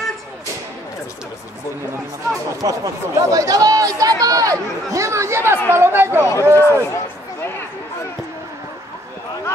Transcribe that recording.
Dawaj, dawaj, dawaj! Nie ma spalonego!